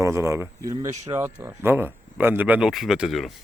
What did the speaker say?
Ramazan abi. 25 rahat var. Değil mi? Ben de 30 metre diyorum.